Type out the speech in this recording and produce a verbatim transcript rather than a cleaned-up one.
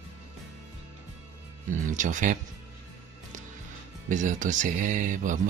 Ừ, cho phép. Bây giờ tôi sẽ bấm.